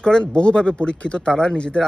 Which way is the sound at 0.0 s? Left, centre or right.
Left.